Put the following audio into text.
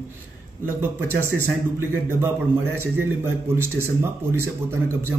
લગભગ 50થી 60 ડુપ્લિકેટ ડબ્બા પણ મળ્યા છે, જે લિંબાયત પોલીસ સ્ટેશનમાં પોલીસે પોતાના કબજામાં.